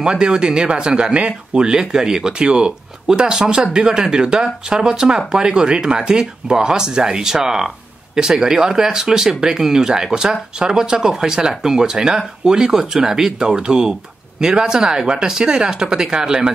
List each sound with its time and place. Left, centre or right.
0.0 s speech: centre